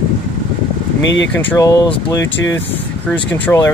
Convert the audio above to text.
Media controls, Bluetooth, cruise control,